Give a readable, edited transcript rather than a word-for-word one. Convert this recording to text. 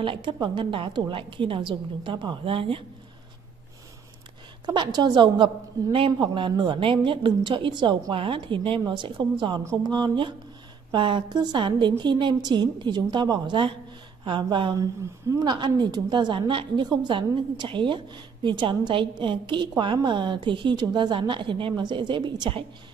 Lại cất vào ngăn đá tủ lạnh, khi nào dùng chúng ta bỏ ra nhé. Các bạn cho dầu ngập nem hoặc là nửa nem nhé, đừng cho ít dầu quá thì nem nó sẽ không giòn không ngon nhé. Và cứ rán đến khi nem chín thì chúng ta bỏ ra. Và lúc nào ăn thì chúng ta rán lại, nhưng không rán cháy nhé. Vì rán cháy kỹ quá mà thì khi chúng ta rán lại thì nem nó sẽ dễ bị cháy.